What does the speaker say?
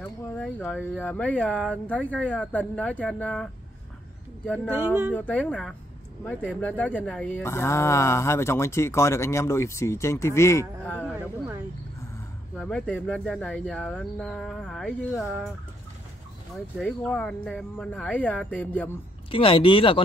Không có thấy rồi mấy thấy cái tin ở trên vô tiếng nè, mới tìm lên tới trên này. À, hai vợ chồng anh chị coi được anh em đội hiệp sĩ trên TV. Đúng rồi. Rồi mới tìm lên trên này nhờ anh Hải với chỉ của anh em anh Hải tìm giùm. Cái ngày đi là con.